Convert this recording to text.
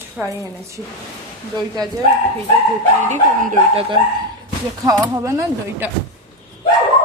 Fry এনেছি। দইটা যে ফ্রিজে ঢুকিয়ে দিই, কারণ দইটা তো যে খাওয়া হবে না, দইটা।